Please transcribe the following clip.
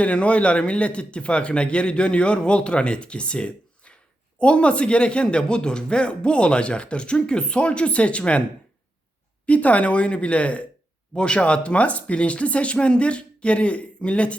Oyları Millet İttifakı'na geri dönüyor, Voltran etkisi. Olması gereken de budur ve bu olacaktır. Çünkü solcu seçmen bir tane oyunu bile boşa atmaz, bilinçli seçmendir. Geri Millet